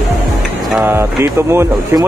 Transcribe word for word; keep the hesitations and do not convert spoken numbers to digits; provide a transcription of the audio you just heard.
Uh, dito muna, simula.